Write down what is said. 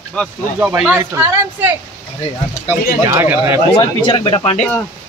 बस रुक जाओ भाई, बस आराम से। अरे यार धक्का क्या कर रहे हैं? मोबाइल पीछे रख बेटा पांडे।